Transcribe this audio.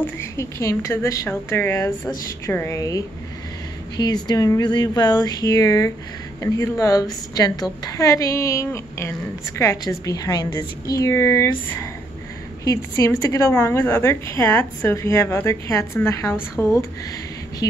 He came to the shelter as a stray. He's doing really well here, and he loves gentle petting and scratches behind his ears. He seems to get along with other cats, so if you have other cats in the household, he